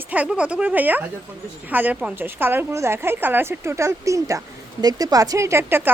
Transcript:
থাকবে কত করে ভাইয়া? 1050। কালারগুলো দেখাই, কালার আছে টোটাল তিনটা, দেখতে পাচ্ছেন। এটা একটা।